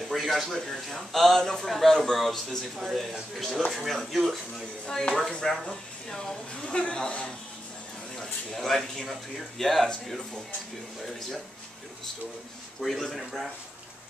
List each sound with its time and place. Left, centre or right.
0.0 s a man's voice: centre
4.8 s a woman's voice: centre
8.2 s a man's voice: centre
12.8 s a man's voice: centre